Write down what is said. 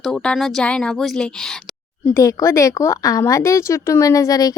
তো উঠানো যায় না, বুঝলে। দেখো দেখো আমাদের ছোট্ট ম্যানেজার।